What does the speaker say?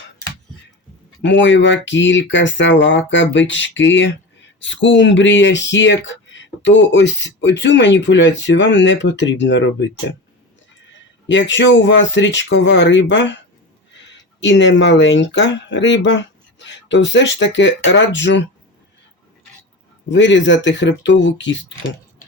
Мойва, кілька, салака, бички, скумбрія, хек, то ось оцю маніпуляцію вам не потрібно робити. Якщо у вас річкова риба і не маленька риба, то все ж таки раджу вирізати хребтову кістку.